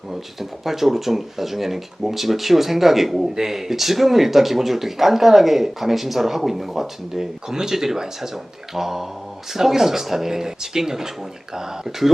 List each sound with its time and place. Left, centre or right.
0.1 s speech: centre